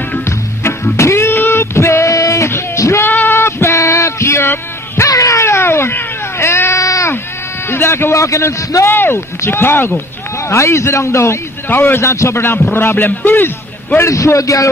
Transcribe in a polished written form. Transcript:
You pay, draw back your. Yeah. It's like walking in snow in Chicago. Now easy down though. Powers and trouble and problem. Breeze. Well, this poor girl.